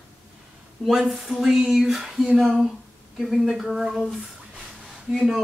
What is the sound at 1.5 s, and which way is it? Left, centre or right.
Speech, centre.